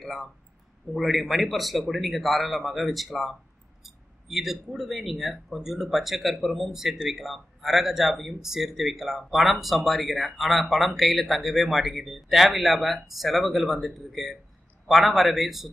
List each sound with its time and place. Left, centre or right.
0.0 s speech: centre